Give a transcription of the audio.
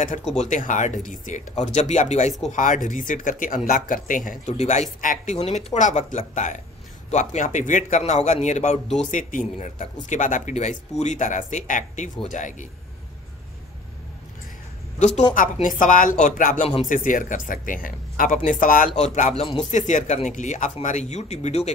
Method को बोलते हैं हार्ड रीसेट। और जब भी आप डिवाइस को हार्ड रीसेट करके अनलॉक करते हैं तो डिवाइस एक्टिव होने में थोड़ा वक्त लगता है, तो आपको यहाँ पे वेट करना होगा नियर अबाउट 2 से 3 मिनट तक। उसके बाद आपकी डिवाइस पूरी तरह से एक्टिव हो जाएगी। दोस्तों, आप अपने सवाल और प्रॉब्लम हमसे शेयर कर सकते हैं। आप अपने सवाल और प्रॉब्लम मुझसे शेयर करने के लिए आप हमारे YouTube video के